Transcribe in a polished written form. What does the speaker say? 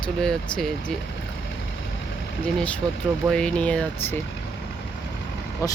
চলে যাচ্ছে, যে জিনিসপত্র বয়ে নিয়ে যাচ্ছে।